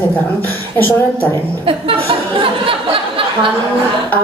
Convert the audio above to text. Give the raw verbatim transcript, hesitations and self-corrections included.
Apótekarann eins og reddarinn. Hann.